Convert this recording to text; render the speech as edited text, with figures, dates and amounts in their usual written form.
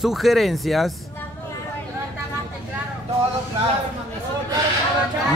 Sugerencias.